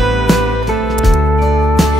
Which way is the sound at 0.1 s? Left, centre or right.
Centre.